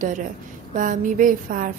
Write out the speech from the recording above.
داره و میوه.